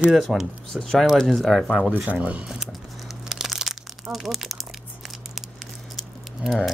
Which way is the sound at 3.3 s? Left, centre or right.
Centre.